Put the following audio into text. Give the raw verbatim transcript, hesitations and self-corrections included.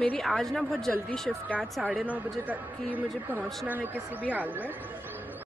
मेरी आज ना बहुत जल्दी शिफ्ट है, आज साढ़े नौ बजे तक की मुझे पहुंचना है किसी भी हाल में।